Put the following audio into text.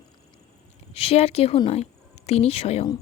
সে আর কেহ নয়, তিনি স্বয়ং।